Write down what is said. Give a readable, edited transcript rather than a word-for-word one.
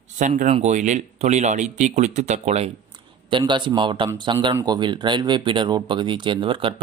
சங்கரன்கோயிலில் தொழிலாளி தீக்குளித்து தற்கொலை. தென்காசி மாவட்டம் சங்கரன்கோவில் railway feeder road பகுதியைச் சேர்ந்தவர்.